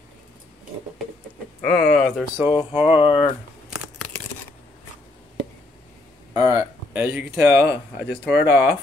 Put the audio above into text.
Oh, they're so hard. Alright, as you can tell, I just tore it off.